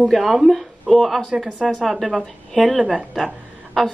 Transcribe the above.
Gram. Och alltså jag kan säga så här, det var ett helvete. Alltså.